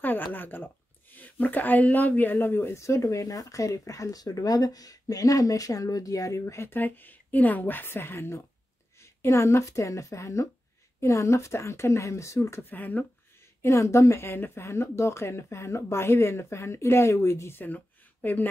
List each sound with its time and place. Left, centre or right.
0.0 s a woman's voice: left
6.7 s a woman's voice: left
12.6 s a woman's voice: left
13.6 s speech: left
17.6 s speech: left